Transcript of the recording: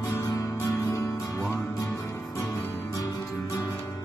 You look wonderful tonight.